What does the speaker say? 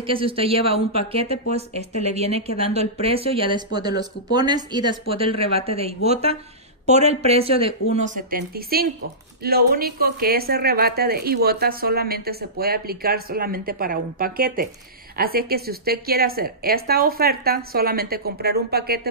Que si usted lleva un paquete, pues este le viene quedando el precio ya después de los cupones y después del rebate de Ibotta por el precio de $1.75. Lo único que ese rebate de Ibotta solamente se puede aplicar solamente para un paquete. Así es que si usted quiere hacer esta oferta, solamente comprar un paquete.